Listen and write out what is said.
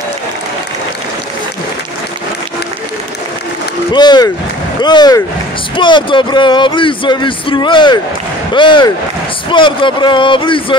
Hej, hej, Sparta Praha v lize mistrů, hej, hej, Sparta Praha v lize.